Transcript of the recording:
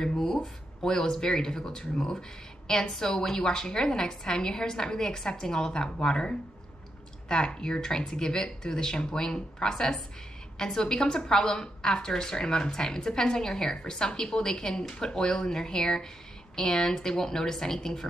Remove. Oil is very difficult to remove. And so when you wash your hair the next time, your hair is not really accepting all of that water that you're trying to give it through the shampooing process. And so it becomes a problem after a certain amount of time. It depends on your hair. For some people, they can put oil in their hair and they won't notice anything for